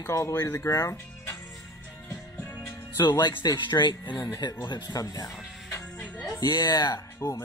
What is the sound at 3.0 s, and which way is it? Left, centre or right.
Speech, left.